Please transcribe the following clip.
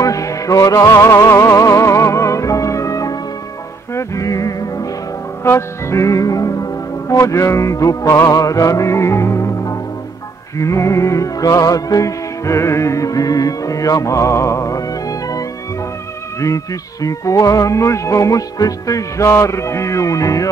Chorar. Feliz assim, olhando para mim, que nunca deixei de te amar. 25 anos vamos festejar de união.